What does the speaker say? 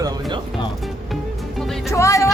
나오죠? 저도 이제 좋아요.